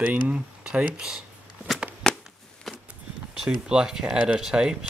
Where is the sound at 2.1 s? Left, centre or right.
Centre.